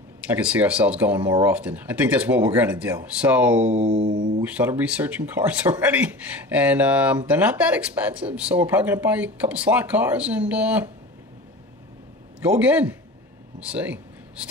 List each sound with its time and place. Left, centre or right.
0.2 s speech: centre
3.9 s mantra: right
4.4 s speech: centre
12.4 s speech: centre
13.6 s a sound: centre